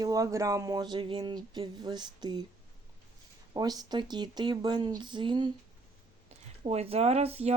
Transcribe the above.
Кілограм може він підвести. Ось такий ти бензин. Ой, зараз я.